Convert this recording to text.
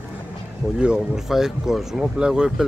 Πολύ όμορφα, έχει κόσμο. Απλά εγώ.